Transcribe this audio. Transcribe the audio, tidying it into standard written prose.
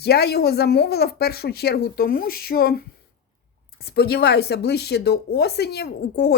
Я його замовила в першу чергу тому, що, сподіваюся, ближче до осені, у кого